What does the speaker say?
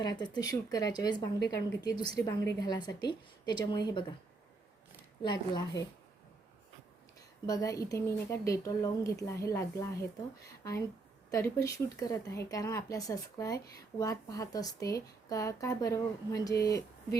तर आता तर शूट करायच्या वेळेस बांगडी काढून घेतली दुसरी बांगडी घालासाठी, त्याच्यामुळे हे बघा लागला आहे. बघा इथे मी नाही का डेटॉल लावून घेतला आहे, लागला आहे तो, आणि तरी पण शूट करत आहे, कारण आपल्या सबस्क्राईब वाट पाहत असते का काय बरं म्हणजे.